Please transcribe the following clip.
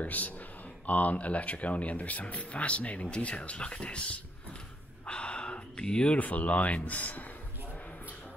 On Electric Only, and there's some fascinating details. Look at this. Beautiful lines.